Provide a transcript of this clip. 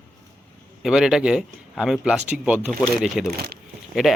এবার এটাকে আমি প্লাস্টিক বদ্ধ করে রেখে দেবো। এটা।